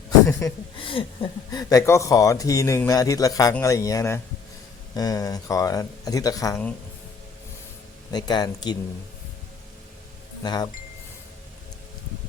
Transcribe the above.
แต่ก็ขอทีหนึ่งนะอาทิตย์ละครั้งอะไรอย่างเงี้ยนะ ขออาทิตย์ละครั้ง ในการกิน นะครับ